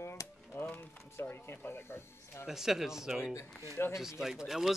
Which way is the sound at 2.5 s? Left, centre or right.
Centre.